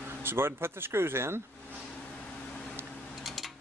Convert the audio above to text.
So go ahead and put the screws in.